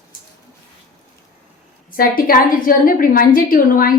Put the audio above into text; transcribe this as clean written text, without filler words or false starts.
சட்டி காஞ்சிருச்சு வருங்க. இப்படி மஞ்சட்டி ஒன்று வாங்கி.